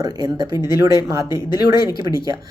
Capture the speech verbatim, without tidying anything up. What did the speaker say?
എന്ത് പിന്നെ ഇതിലൂടെ മാധ്യ ഇതിലൂടെ എനിക്ക് പിടിക്കാം.